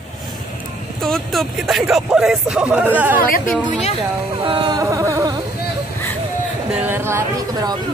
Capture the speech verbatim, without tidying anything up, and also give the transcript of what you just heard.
Tutup, kita nggak boleh sholat. Lihat pintunya. Udah lari-lari ke berapa.